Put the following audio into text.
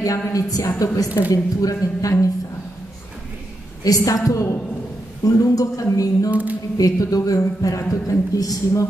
Abbiamo iniziato questa avventura 20 anni fa. È stato un lungo cammino, ripeto, dove ho imparato tantissimo.